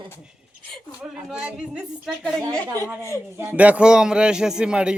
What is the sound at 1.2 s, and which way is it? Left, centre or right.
Speech, centre.